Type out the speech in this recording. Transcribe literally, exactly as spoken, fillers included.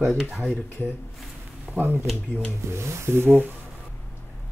까지 다 이렇게 포함이 된 비용이고요. 그리고.